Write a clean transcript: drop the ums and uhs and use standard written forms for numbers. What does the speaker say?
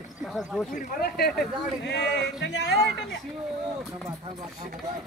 कसा जोश आहे. थांबा थांबा थांबा.